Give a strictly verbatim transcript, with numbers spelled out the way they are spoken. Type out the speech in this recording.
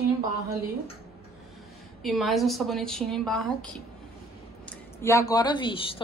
Em barra ali. E mais um sabonetinho em barra aqui. E agora a vista.